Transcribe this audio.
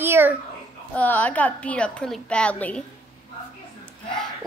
Here, I got beat up pretty badly.